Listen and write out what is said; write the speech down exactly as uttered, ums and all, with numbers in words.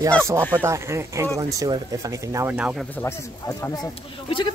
Yeah, so I'll put that angle in too, if, if anything. Now we're now gonna visit Alexis. What time is it? We took a